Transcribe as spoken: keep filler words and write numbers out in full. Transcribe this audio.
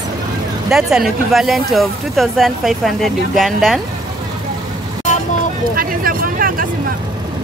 That's an equivalent of two thousand five hundred Ugandan.